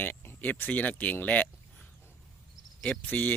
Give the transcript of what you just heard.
FC น้าเก่งและ FC